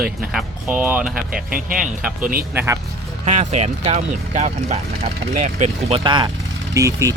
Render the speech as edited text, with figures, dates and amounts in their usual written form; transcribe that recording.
เลยนะครับ คอนะครับแผกแห้งๆครับตัวนี้นะครับ 599,000 บาทนะครับคันแรกเป็นคูโบต้า DC